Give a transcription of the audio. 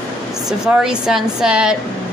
Safari Sunset.